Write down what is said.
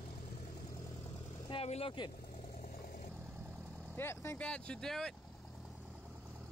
How we looking? Yeah, I think that should do it.